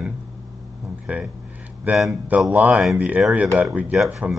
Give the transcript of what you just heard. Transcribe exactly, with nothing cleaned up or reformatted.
Okay, then the line, the area that we get from